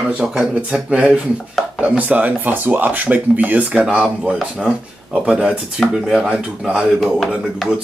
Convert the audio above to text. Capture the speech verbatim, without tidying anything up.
Euch auch kein Rezept mehr helfen. Da müsst ihr einfach so abschmecken, wie ihr es gerne haben wollt. Ne? Ob ihr da jetzt eine Zwiebel mehr reintut, eine halbe oder eine Gewürz.